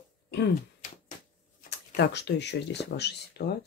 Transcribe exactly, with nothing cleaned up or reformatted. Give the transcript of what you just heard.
Так, что еще здесь в вашей ситуации?